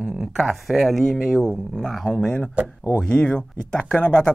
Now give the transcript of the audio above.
Um café ali meio marrom menos, horrível. E tacando a batata.